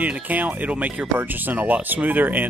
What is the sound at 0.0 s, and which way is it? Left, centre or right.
Speech, right.